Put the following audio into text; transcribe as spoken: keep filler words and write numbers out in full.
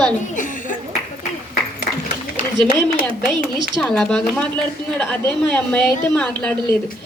నిజమే, మీ అబ్బాయి ఇంగ్లీష్ చాలా బాగా మాట్లాడుతున్నాడు. అదే మా అమ్మాయి అయితే మాట్లాడలేదు.